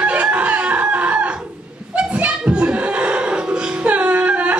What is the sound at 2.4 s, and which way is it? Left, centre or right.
Music, right.